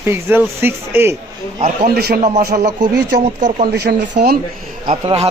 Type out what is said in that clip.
Pixel 6a। আর কন্ডিশনটা মাশাল্লাহ খুবই চমৎকার কন্ডিশনের ফোন। আপনারা।